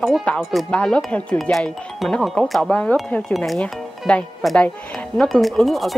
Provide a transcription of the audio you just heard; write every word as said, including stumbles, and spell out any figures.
Cấu tạo từ ba lớp theo chiều dày mà nó còn cấu tạo ba lớp theo chiều này nha. Đây và đây, nó tương ứng ở cái.